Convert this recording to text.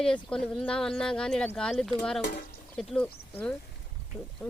చేసుకొని ఉందామన్నా కానీ ఇక్కడ గాలి దువారం చెట్లు.